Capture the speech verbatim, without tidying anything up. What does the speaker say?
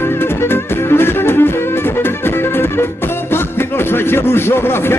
Ο Μάρτινος Αγγέλου ζωγραφιά.